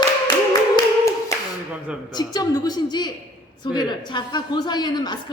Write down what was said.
아유, 감사합니다. 직접 누구신지 소개를 잠깐 그 사이에는 마스크.